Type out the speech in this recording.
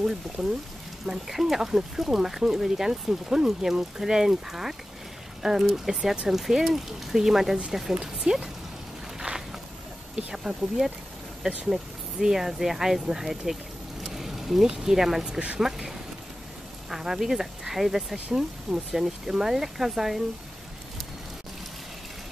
Brunnen. Man kann ja auch eine Führung machen über die ganzen Brunnen hier im Quellenpark. Ist sehr zu empfehlen für jemanden, der sich dafür interessiert. Ich habe mal probiert. Es schmeckt sehr, sehr eisenhaltig. Nicht jedermanns Geschmack. Aber wie gesagt, Heilwässerchen muss ja nicht immer lecker sein.